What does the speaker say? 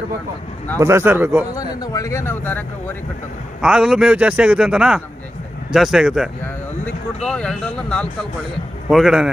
ಬದಲಾಯಿಸ್ತಾ ಇರಬೇಕು. ಒಳಗೆ ನಾವು ದನಕ್ಕೆ ಓರಿ ಕಟ್ಟೋದು. ಆಗಲೂ ಮೇವು ಜಾಸ್ತಿ ಆಗುತ್ತೆ ಅಂತನಾ? ಜಾಸ್ತಿ ಆಗುತ್ತೆ. ಅಲ್ಲಿ ಕುಡ್ದು ಎರಡಲ್ಲ ನಾಲ್ಕಲ್ಲಿ ಒಳಗೆ. ಒಳಗಡೆನೆ.